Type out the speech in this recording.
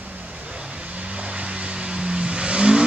(no speech)